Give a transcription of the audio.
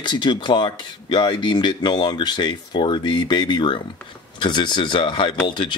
Nixie tube clock, I deemed it no longer safe for the baby room because this is a high voltage.